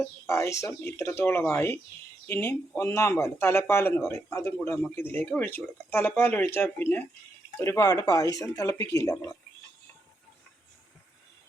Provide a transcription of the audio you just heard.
പായസം ഇത്രത്തോളമായി. ഇനി ഒന്നാം പാൽ, തലപ്പാലെന്ന് പറയും, അതും കൂടെ നമുക്കിതിലേക്ക് ഒഴിച്ചു കൊടുക്കാം. തലപ്പാൽ ഒഴിച്ചാൽ പിന്നെ ഒരുപാട് പായസം തിളപ്പിക്കില്ല നമ്മൾ.